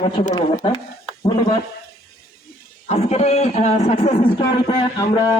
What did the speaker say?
মৎস্য কর্মকর্তা। ধন্যবাদ। আজকের এই সাকসেস স্টোরিতে আমরা।